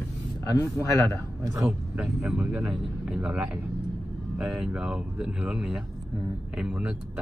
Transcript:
Ấn cũng hai lần à? Không, đây em hướng dẫn này nhé, anh vào lại này. Đây anh vào dẫn hướng này nhá. Ừ. Anh muốn nó.